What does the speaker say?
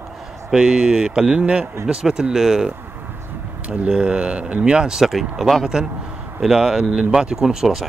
فيقللنا بنسبة المياه السقي، اضافه إلى النبات يكون بصورة صحيحه.